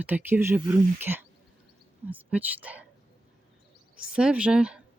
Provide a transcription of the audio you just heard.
Такі вже бруньки. Ось бачите, все вже.